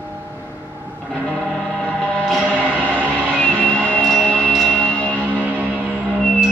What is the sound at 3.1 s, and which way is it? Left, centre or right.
Music, centre.